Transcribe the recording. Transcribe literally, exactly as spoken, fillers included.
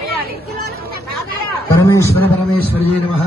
పరమేశ్వర పరమేశ్వరి నమః.